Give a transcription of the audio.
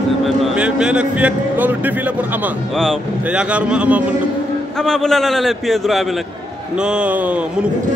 Mais nag fii ak loolu défi la pour Ama. Waaw. Te yaakaaruma Ama mën na ko. Ama bu la lalalee pied droit bi nag. Non, mënu ko.